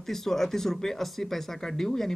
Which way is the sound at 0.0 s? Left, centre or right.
Centre.